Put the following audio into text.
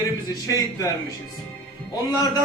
Şehit vermişiz. Onlardan